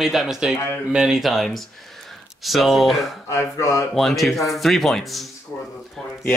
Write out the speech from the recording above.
Made that mistake many times. So okay. I've got 1, 2, 3 points. Score those points.